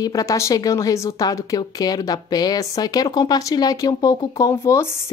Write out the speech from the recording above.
Pra tá chegando o resultado que eu quero da peça. E quero compartilhar aqui um pouco com vocês.